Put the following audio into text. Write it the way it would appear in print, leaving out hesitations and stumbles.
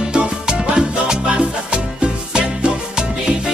Cuando pasas tú, siento mi